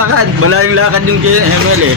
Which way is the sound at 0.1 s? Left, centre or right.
Right.